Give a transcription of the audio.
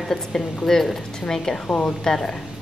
That's been glued to make it hold better.